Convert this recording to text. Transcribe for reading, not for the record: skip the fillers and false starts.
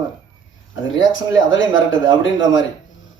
அது ரியாக்ஷன்லேயே அதிலே மிரட்டுது அப்படின்ற மாதிரி.